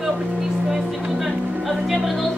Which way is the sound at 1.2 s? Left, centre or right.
Centre.